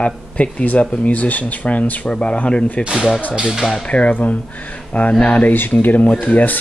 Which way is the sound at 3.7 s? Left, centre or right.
Left.